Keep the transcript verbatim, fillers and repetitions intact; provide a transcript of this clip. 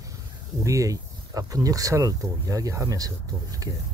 우리의 아픈 역사를 또 이야기하면서 또 이렇게.